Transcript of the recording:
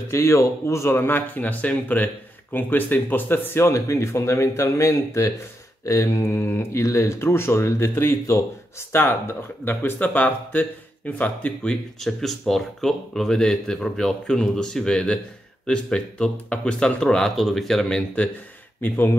Perché io uso la macchina sempre con questa impostazione, quindi fondamentalmente il truciolo, il detrito sta da questa parte, infatti qui c'è più sporco, lo vedete proprio a occhio nudo si vede, rispetto a quest'altro lato dove chiaramente mi pongo.